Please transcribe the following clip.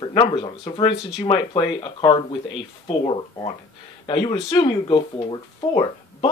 Numbers on it. So for instance, you might play a card with a 4 on it. Now you would assume you would go forward 4, but